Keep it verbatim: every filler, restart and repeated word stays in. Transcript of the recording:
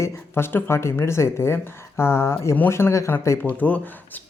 First forty minutes అయితే ఎమోషనల్గా connect అయిపోతూ.